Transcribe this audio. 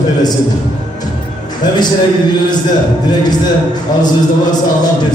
Eylesin. Hemişe dilinizde, dileğinizde, arzunuzda varsa Allah.